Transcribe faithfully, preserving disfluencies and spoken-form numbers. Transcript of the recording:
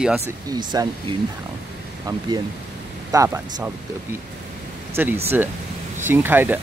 地方是玉山银行旁边，大阪烧的隔壁，这里是新开的。